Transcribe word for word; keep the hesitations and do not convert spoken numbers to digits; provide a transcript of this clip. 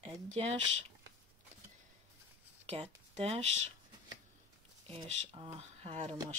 Egyes, kettes és a hármas.